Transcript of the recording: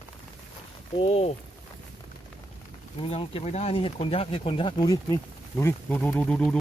โอ้ ยังเก็บไม่ได้นี่เห็ดขนยักษ์เห็ดขนยักษ์ดูดินี่ดูดิดูดูดูดูดูดู